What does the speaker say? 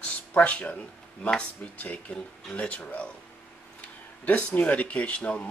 Expression must be taken literal. This new educational